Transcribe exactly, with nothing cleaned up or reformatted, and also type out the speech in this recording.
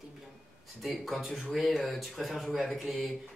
Bien. C'était quand tu jouais, euh, tu préfères jouer avec les,